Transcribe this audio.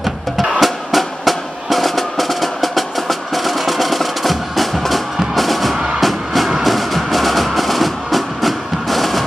(no speech)